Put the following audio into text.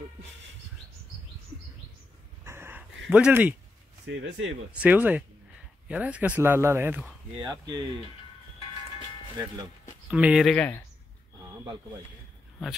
बोल जल्दी। सेब है, सेब। सेब से यार इसका लाल लाल है तो। ये आपके रेड लव। मेरे का है। हाँ, बालक भाई। अच्छा।